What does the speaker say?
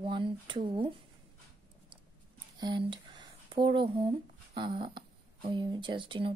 1 2 and 4 ohm we just denote.